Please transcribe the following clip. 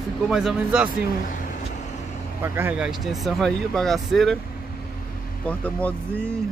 Ficou mais ou menos assim, pra carregar a extensão aí, bagaceira. Porta-modzinho.